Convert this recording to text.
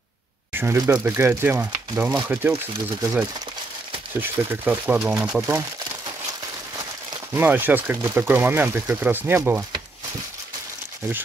В общем, ребят, такая тема. Давно хотел, кстати, заказать. Все что-то как-то откладывал на потом. Ну, а сейчас как бы такой момент, их как раз не было. Решил.